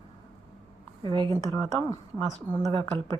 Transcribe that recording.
వేగిన తర్వాత ముందుగా కలిపి.